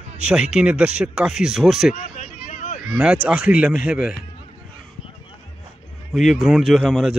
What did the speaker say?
शाहिकीन दर्शक काफ़ी ज़ोर से, मैच आखिरी लम्हे पे है और ये ग्राउंड जो है हमारा।